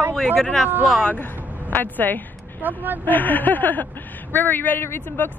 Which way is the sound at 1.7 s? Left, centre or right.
Left.